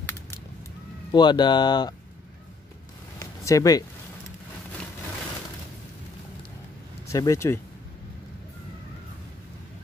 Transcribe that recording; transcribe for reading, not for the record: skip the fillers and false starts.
Wah, ada CB. CB cuy.